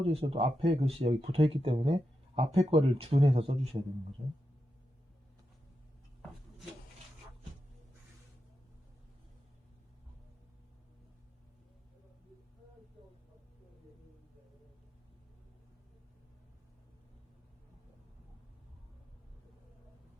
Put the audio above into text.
있어도 앞에 글씨 여기 붙어 있기 때문에 앞에 거를 준해서 써주셔야 되는 거죠.